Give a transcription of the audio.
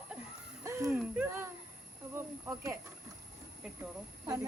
അപ്പം ഓക്കെ. ഇട്ടോളൂ.